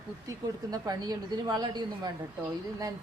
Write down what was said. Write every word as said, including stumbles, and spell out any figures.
കുത്തി കൊടുക്കുന്ന പണിയുള്ളൂ. ഇതിന് വളടിയൊന്നും വേണ്ട കേട്ടോ. ഇത്.